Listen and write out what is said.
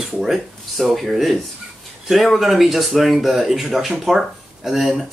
For it, so here it is. Today we're going to be just learning the introduction part and then